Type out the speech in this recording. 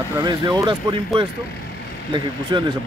A través de obras por impuesto, la ejecución de ese.